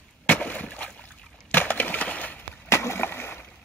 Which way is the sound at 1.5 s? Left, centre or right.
Left.